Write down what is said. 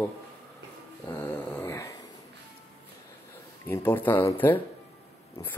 Importante.